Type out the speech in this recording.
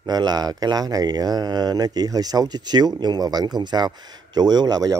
Nên là cái lá này nó chỉ hơi xấu chút xíu nhưng mà vẫn không sao. Chủ yếu là bây giờ.